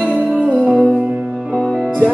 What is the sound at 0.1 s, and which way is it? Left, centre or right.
Music, right.